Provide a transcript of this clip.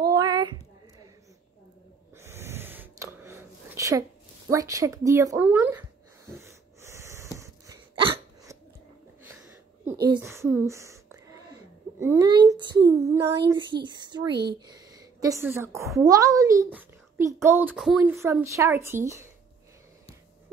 Let's check the other one. Is 1993. This is a quality gold coin from charity.